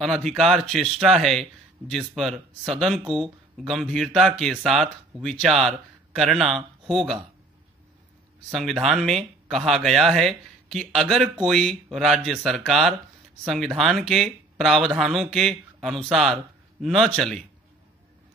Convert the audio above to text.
अनधिकार चेष्टा है जिस पर सदन को गंभीरता के साथ विचार करना होगा। संविधान में कहा गया है कि अगर कोई राज्य सरकार संविधान के प्रावधानों के अनुसार न चले।